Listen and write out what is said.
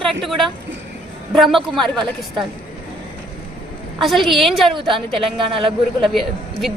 Contract కూడా బ్రహ్మకుమారి వాళ్ళకి ఇస్తారు. అసలు ఏం జరుగుతుంది తెలంగాణలో గురుకుల?